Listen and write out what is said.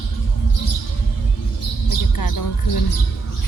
บรรยากาศตอนกลางคืน